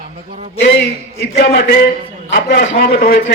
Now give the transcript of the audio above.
এই ঈদগাহ মাঠে আপনারা সমবেত হয়েছেন।